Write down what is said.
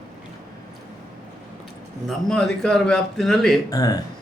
ನಮ್ಮ ಅಧಿಕಾರ ವ್ಯಾಪ್ತಿನಲ್ಲಿ.